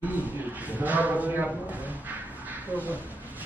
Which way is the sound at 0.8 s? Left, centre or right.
Right.